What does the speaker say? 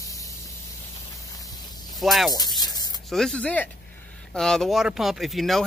Flowers. So this is it. The water pump, if you know